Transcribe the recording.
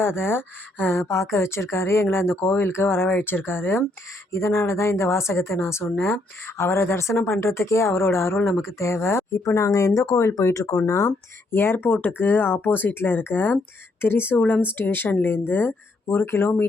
அதை பார்க்க வச்சுருக்காரு. எங்களை அந்த கோவிலுக்கு வரவழைச்சிருக்காரு. இதனால தான் இந்த வாசகத்தை நான் சொன்னேன். அவரை தரிசனம் பண்ணுறதுக்கே அவரோட அருள் நமக்கு தேவை. இப்போ நாங்கள் எந்த கோவில் போயிட்டுருக்கோன்னா, ஏர்போர்ட்டுக்கு ஆப்போசிட்டில் இருக்க திரிசூலம் ஸ்டேஷன்லேருந்து 1 கிலோமீட்டர்.